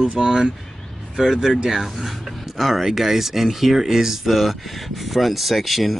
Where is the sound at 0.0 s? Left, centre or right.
Right.